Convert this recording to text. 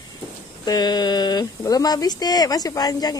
Tuh, belum habis deh, masih panjang.